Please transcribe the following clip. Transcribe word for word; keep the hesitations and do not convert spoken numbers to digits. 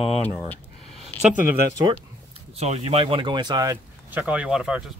or something of that sort. So you might wanna go inside, check all your water filters.